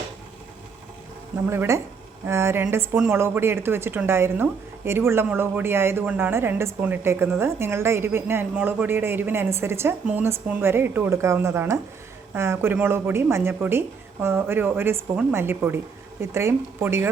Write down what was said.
നമ്മളിവിടെ 2 സ്പൂൺ മുളക് പൊടി എടുത്തു വെച്ചിട്ടുണ്ടായിരുന്നു. എരിവുള്ള മുളക് പൊടി ആയതുകൊണ്ടാണ് 2 സ്പൂൺ ഇട്ടേക്കുന്നത്. നിങ്ങളുടെ മുളക് പൊടിയുടെ എരിവിനനുസരിച്ച് 3 സ്പൂൺ വരെ ഇട്ട് കൊടുക്കാവുന്നതാണ്. കുരുമുളക് പൊടി, മഞ്ഞൾപ്പൊടി, ഒരു സ്പൂൺ മല്ലിപ്പൊടി, ഇത്രയും പൊടികൾ.